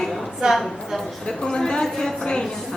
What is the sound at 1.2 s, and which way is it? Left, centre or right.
A woman's voice, centre.